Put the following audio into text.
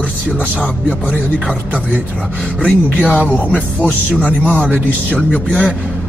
E la sabbia parea di carta vetra. Ringhiavo come fossi un animale, dissi al mio piè.